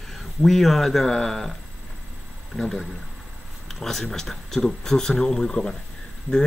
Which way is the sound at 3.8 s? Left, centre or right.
Centre.